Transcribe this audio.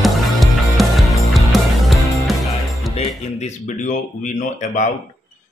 Today in this video we know about